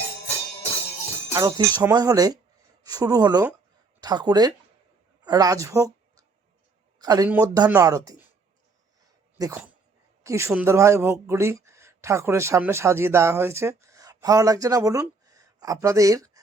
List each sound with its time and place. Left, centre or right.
1.3 s speech: centre
7.0 s speech: centre
9.4 s speech: centre